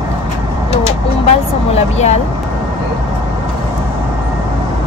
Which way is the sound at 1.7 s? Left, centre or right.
Left.